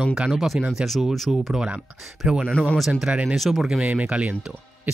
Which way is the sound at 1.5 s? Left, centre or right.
Centre.